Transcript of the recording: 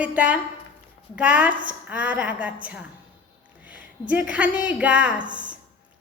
কবিতা গাছ আর আগাছা। যেখানে গাছ।